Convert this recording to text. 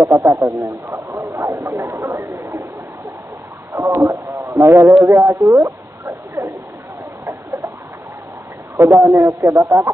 कता करने में, मगर रोज़े आशूर खुदा ने उसके बका।